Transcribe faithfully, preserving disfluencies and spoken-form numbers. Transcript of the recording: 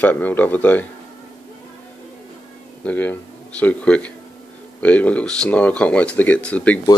Fat meal the other day. Look at him, so quick. But he's my little snow, I can't wait till they get to the big boy.